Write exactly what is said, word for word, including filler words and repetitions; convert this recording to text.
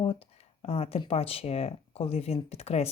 От, тим паче, коли він підкреслює.